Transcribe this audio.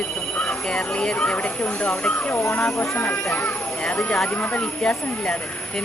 കേരളീയർ എവിടെയൊക്കെ ഉണ്ടോ അവിടേക്ക് ഓണാഘോഷം നടത്തുകയാണ്. അത് ജാതിമത വ്യത്യാസമില്ലാതെ.